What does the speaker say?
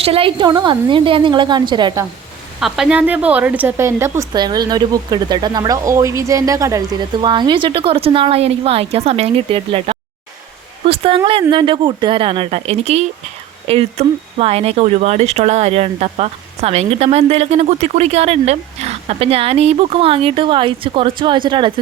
സ്പെഷ്യലായിട്ടാണ് വന്നിട്ട് ഞാൻ നിങ്ങളെ കാണിച്ചു തരാം കേട്ടോ. അപ്പം ഞാൻ ബോറടിച്ചപ്പോൾ എന്റെ പുസ്തകങ്ങളിൽ നിന്നൊരു ബുക്ക് എടുത്തിട്ട് നമ്മുടെ OV വിജയന്റെ കടൽ തീരത്ത് വാങ്ങി വെച്ചിട്ട് കുറച്ച് നാളായി എനിക്ക് വായിക്കാൻ സമയം കിട്ടിയിട്ടില്ല കേട്ടോ. പുസ്തകങ്ങൾ എന്നും എന്റെ കൂട്ടുകാരാണ് കേട്ടോ. എനിക്ക് എഴുത്തും വായനയൊക്കെ ഒരുപാട് ഇഷ്ടമുള്ള കാര്യമാണ് കേട്ടോ. അപ്പം സമയം കിട്ടുമ്പോൾ എന്തെങ്കിലുമൊക്കെ ഇങ്ങനെ കുത്തിക്കുറിക്കാറുണ്ട്. അപ്പം ഞാൻ ഈ ബുക്ക് വാങ്ങിയിട്ട് കുറച്ച് വായിച്ചിട്ട് അടച്ച്.